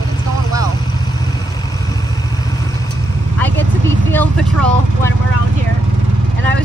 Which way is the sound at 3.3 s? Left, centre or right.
Centre.